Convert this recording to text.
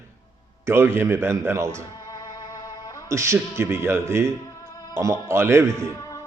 Gölgemi benden aldı. Işık gibi geldi ama alevdi.